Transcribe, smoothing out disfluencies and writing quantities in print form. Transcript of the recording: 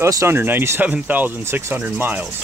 Just under 97,600 miles.